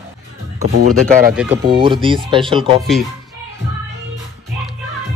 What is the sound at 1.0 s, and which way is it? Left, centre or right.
Speech, right.